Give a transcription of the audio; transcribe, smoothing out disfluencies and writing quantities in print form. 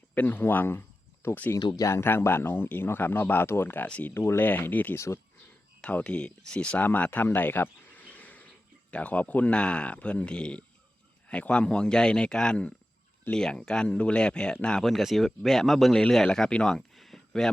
เป็นห่วงทุกสิ่งทุกอย่างทางบ้านน้องอุ๋งอิ๋งเนาะครับเนาะบ่าวโทนก็สิดูแลให้ดีที่สุด เท่าที่สิสามารถทำได้ครับ ก็ขอบคุณน้าเพิ่นที่ ให้ความห่วงใยในการ เลี้ยงการดูแลแพะน้าเพิ่นก็สิแวะมาเบิ่งเรื่อยๆแหละครับพี่น้อง แวะ